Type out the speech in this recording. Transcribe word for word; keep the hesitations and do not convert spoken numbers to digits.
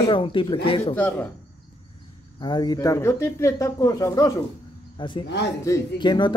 O un tiple? ¿Qué es eso? Guitarra. Ah, guitarra. Pero yo tiple taco sabroso. ¿Ah, sí? Sí. ¿Quién nota?